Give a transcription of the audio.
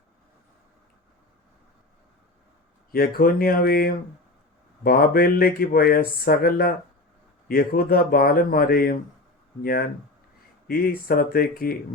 യെഖൊന്യാവെയും ബാബേലിലേക്ക് പോയ സകല യഹൂദ ബാലന്മാരെയും ഞാൻ ഈ സ്ഥലത്തേക്ക്